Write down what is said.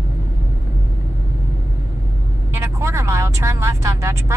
In a quarter mile, turn left on Dutch